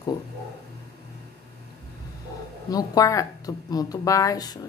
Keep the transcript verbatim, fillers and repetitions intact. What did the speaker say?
No quarto ponto baixo,